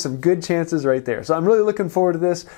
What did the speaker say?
Some good chances right there. So I'm really looking forward to this.